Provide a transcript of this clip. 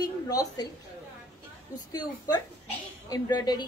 Raw silk, उसके ऊपर embroidery.